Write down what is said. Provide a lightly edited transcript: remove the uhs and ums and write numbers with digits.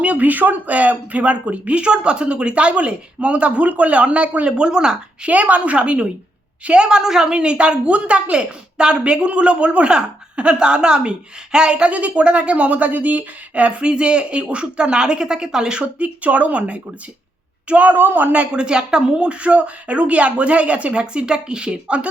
আমিও ভীষণ ফেভার করি, ভীষণ পছন্দ করি। তাই বলে মমতা ভুল করলে, অন্যায় করলে বলবো না, সে মানুষ আমি নই, সে মানুষ আমি নেই। তার গুণ থাকলে তার বেগুনগুলো বলবো না, তা না আমি। হ্যাঁ, এটা যদি করে থাকে মমতা, যদি ফ্রিজে এই ওষুধটা না রেখে থাকে, তাহলে সত্যি চরম অন্যায় করেছে, চরম অন্যায় করেছে। একটা মুমূর্ষ রুগী, আর বোঝাই গেছে ভ্যাকসিনটা কিসের। অন্তত।